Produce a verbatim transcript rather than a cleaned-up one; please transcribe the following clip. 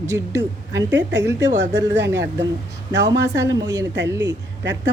జిడ్డు అంటే తగిలితే వదలదు అని అర్థము. నవమాసాలు మోయని తల్లి రక్తం.